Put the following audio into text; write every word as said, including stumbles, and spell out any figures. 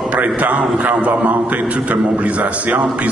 Printemps, quand on va monter toute la mobilisation, puis.